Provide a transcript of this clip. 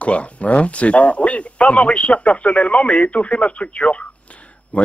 Quoi. Hein, oui, pas m'enrichir personnellement, mais étoffer ma structure.